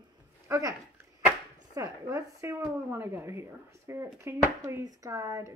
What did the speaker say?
Okay, so let's see where we want to go here. Spirit, can you please guide